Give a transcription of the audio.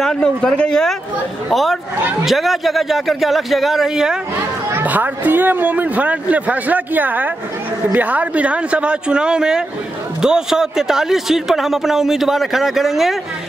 में उतर गई है और जगह जगह जाकर के अलग जगा रही है। भारतीय मोमिन फ्रंट ने फैसला किया है कि बिहार विधानसभा चुनाव में 243 सीट पर हम अपना उम्मीदवार खड़ा करेंगे।